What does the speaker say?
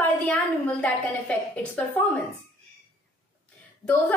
By the animal that can affect its performance. Those